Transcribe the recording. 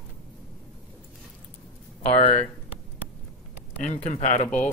are incompatible.